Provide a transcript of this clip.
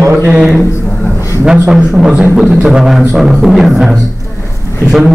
که من سوالشون واضح بود، اتفاقا سوال خوبی هم هست. ایشون.